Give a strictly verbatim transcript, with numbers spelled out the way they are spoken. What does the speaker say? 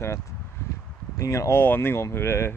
Ingen aning om hur det,